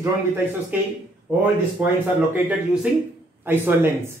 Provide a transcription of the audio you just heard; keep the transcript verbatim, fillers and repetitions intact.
Drawn with isoscale. All these points are located using iso lengths.